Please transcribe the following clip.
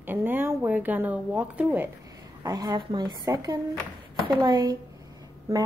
And now we're gonna walk through it. I have my second fillet.